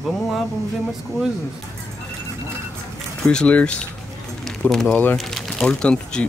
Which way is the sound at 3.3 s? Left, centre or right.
Left.